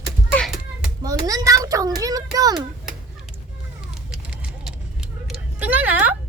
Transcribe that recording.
먹는다고 정진우 좀. 끝났나요?